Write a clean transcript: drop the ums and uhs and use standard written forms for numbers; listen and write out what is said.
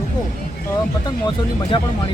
લોકો પતંગ મહોત્સવની મજા પણ માણી.